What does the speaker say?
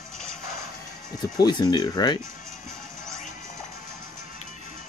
It's a poison move, right?